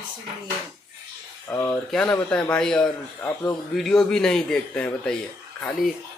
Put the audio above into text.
और क्या ना बताएं भाई, और आप लोग वीडियो भी नहीं देखते हैं, बताइए खाली।